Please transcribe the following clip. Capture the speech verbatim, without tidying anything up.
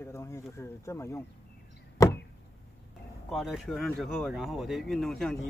这个东西就是这么用，挂在车上之后，然后我的运动相机。